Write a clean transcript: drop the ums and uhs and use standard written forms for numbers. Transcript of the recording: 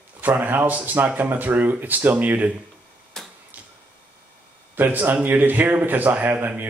Front of house, it's not coming through, it's still muted. But it's unmuted here because I have unmuted.